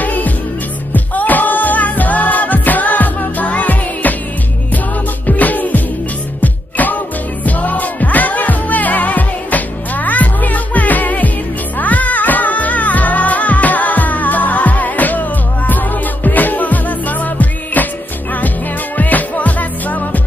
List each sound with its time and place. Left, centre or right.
0.0 s music: left
5.2 s music: left
18.9 s music: left